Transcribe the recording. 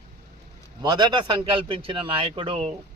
మొదట సంకల్పించిన నాయకుడు.